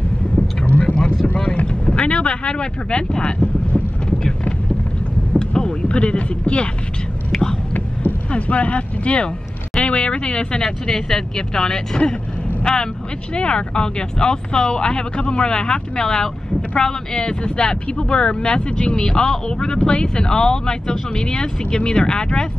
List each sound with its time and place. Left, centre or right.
0.4 s vehicle: left
1.2 s boat: left
5.6 s speech: left
7.3 s whispering: centre
8.3 s speech: left